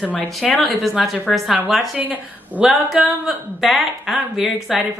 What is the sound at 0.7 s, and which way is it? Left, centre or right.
Speech, centre.